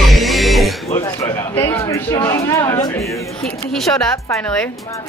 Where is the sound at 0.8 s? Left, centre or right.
Left.